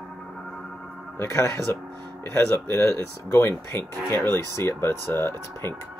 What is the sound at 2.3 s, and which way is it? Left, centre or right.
Speech, left.